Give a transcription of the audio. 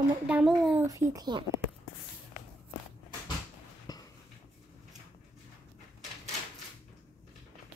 Comment down below if you can.